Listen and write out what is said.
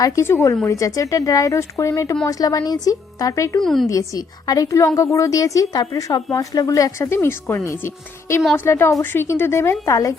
আর কিছু গোলমরিচ আছে। ওটা ড্রাই রোস্ট করে আমি একটু মশলা বানিয়েছি, তারপরে একটু নুন দিয়েছি আর একটু লঙ্কা গুঁড়ো দিয়েছি। তারপরে সব মশলাগুলো একসাথে মিক্স করে নিয়েছি। এই মশলাটা অবশ্যই কিন্তু দেবেন, তাহলে।